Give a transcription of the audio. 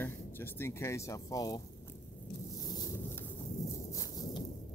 Just in case I fall.